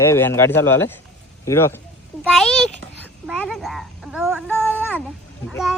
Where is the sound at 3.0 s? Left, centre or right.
Centre.